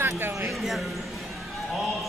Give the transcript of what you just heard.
Not going. Yep.